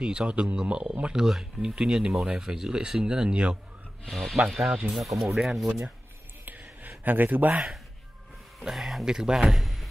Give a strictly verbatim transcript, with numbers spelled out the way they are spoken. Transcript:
Thì cho từng mẫu mắt người, nhưng tuy nhiên thì màu này phải giữ vệ sinh rất là nhiều. Đó, bảng cao thì chúng ta có màu đen luôn nhé. Hàng ghế thứ ba. Đây, hàng ghế thứ ba này.